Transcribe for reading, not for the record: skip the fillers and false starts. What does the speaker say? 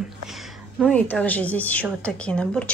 Ну и также здесь еще вот такие наборчики.